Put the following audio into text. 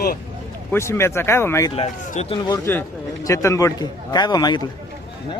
कोशिंब्याचा काय भाव मागितला आज? चेतन बोडके. चेतन बोडके. काय भाव मागितला?